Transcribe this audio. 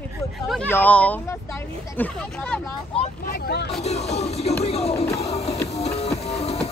Y'all. Oh my god.